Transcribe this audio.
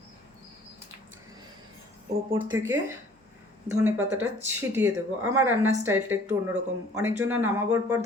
ওপর থেকে ধনে পাতাটা ছিটিয়ে দেবো। আমার রান্নার স্টাইলটা একটু অন্যরকম। অনেকজনা নামাবার পর।